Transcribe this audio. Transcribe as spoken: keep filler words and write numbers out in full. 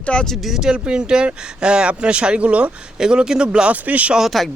Touch digital প্রিন্টের আপনার শাড়িগুলো, এগুলো কিন্তু ব্লাউজ পিস সহ থাকবে।